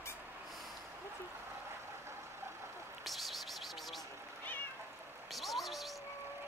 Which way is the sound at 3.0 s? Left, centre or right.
Centre.